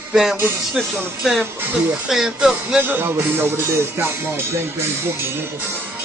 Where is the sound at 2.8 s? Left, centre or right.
Right.